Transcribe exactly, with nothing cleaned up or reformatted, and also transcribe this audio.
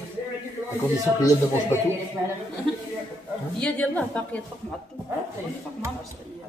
À condition que Yann ne mange pas tout. هي ديال الله باقية تفوق معطل، تفوق مع العشرة.